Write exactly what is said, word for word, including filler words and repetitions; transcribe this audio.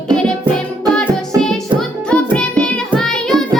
প্রেম পরশে শুদ্ধ প্রেমের হয়।